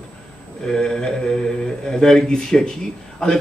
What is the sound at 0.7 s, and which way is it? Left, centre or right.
Speech, centre.